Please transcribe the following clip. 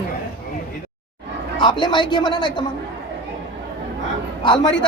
आपले माईक घे म्हणा, नाही तर मग अलमारीत.